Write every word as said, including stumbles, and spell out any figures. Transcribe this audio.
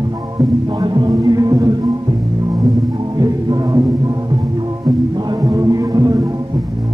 My monument, it fell down. My monument.